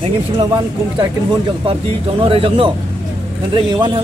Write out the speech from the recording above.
Ngim shym la wan kum kita ki kynhun jong party jongno re jongno. Hynrei ngi wan.